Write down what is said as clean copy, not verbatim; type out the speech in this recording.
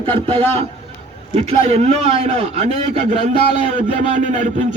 కర్తగా ఇట్లా ఎన్నో ఆయన అనేక గ్రంథాలయ ఉద్యమాన్ని నడిపించి.